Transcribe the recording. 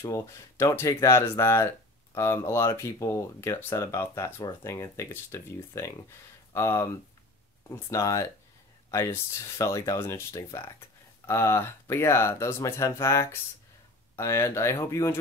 Don't take that as that. A lot of people get upset about that sort of thing and think it's just a view thing. It's not. I just felt like that was an interesting fact. But yeah, those are my 10 facts, and I hope you enjoyed.